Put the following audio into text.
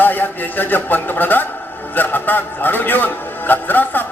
या देशाचे पंतप्रधान जर हातात झाडू घेऊन कचरा साफ.